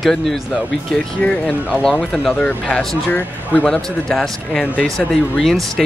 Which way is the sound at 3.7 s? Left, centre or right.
Centre.